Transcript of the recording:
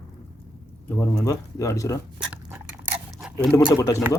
இந்த பாருங்க நண்பா, இதை அடிச்சிடறேன். 2 முட்டை போட்டாச்சு நண்பா.